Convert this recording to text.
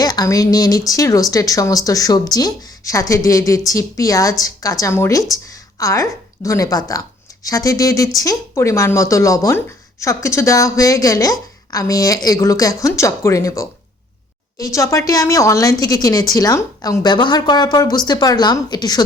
আমি নিয়ে নিচ্ছি রোস্টেড সমস্ত সবজি, সাথে দিয়ে দিচ্ছি পেঁয়াজ, কাঁচামরিচ আর ধনেপাতা, সাথে দিয়ে দিচ্ছি পরিমাণ মতো লবণ। সব কিছু দেওয়া হয়ে গেলে আমি এগুলোকে এখন চপ করে নেব। এই চপারটি আমি অনলাইন থেকে কিনেছিলাম এবং ব্যবহার করার পর বুঝতে পারলাম এটি।